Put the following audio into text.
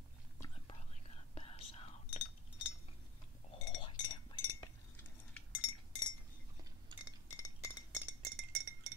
I'm probably gonna pass out. Oh, I can't wait.